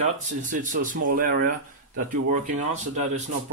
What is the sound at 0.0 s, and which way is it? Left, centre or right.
Speech, right.